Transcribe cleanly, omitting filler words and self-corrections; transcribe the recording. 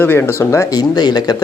என்று சொன்னால் இந்த இலக்கத்தை.